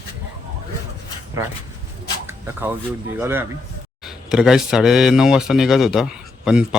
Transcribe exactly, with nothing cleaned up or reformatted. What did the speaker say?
Fry. आता खाऊ घेऊन निघालोय आम्ही. तर काही साडे नऊ वाजता निघत होता, पण.